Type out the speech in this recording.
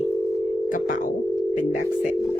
กระเป๋าเป็น bag set.